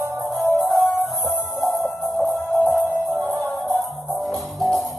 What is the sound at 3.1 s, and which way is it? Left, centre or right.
Music, right.